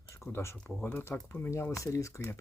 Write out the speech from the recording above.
Шкода, що погода так помінялася різко. Я